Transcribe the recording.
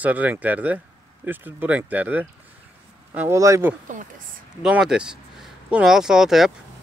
Sarı renklerde. Üstü bu renklerde. Ha, olay bu. Domates. Domates. Bunu al, salata yap.